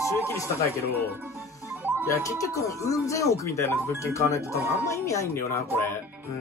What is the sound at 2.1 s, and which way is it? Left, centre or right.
Speech, left.